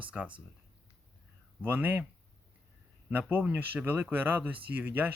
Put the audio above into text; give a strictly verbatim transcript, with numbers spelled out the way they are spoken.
Розказувати. Вони, наповнивши великою радості і вдячністю,